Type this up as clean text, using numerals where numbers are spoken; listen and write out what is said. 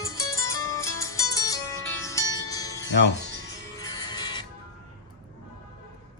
Thấy không?